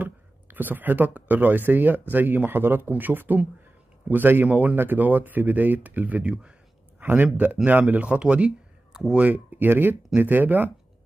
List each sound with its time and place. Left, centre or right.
0.0 s speech: right
7.0 s a sound: right
7.9 s speech: centre
9.1 s speech: right